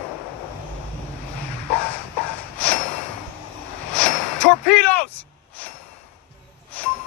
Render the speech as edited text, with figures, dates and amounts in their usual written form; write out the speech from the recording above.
Torpedoes!